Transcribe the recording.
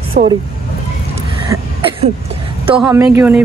Sorry. तो हमें क्यों नहीं।